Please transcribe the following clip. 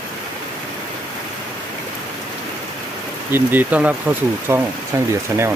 ยินดีต้อนรับเข้าสู่ช่องช่างเดี่ยว Channel.